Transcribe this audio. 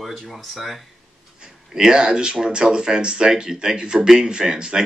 Word you want to say? Yeah, I just want to tell the fans thank you. Thank you for being fans. Thank